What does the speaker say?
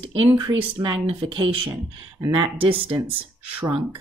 Increased magnification, and that distance shrunk.